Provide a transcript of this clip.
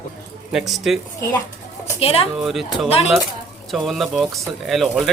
Next ഒരു ചുവന്ന box. അതിൽ ഓൾറെഡി.